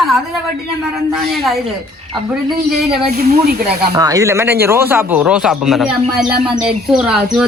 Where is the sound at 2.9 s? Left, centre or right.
Right.